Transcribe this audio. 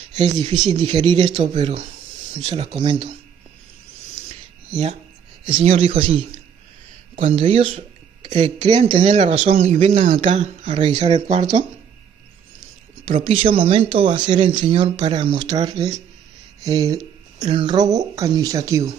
Es difícil digerir esto, pero se los comento. Ya, el Señor dijo así: cuando ellos crean tener la razón y vengan acá a revisar el cuarto, propicio momento va a ser el Señor para mostrarles el robo administrativo.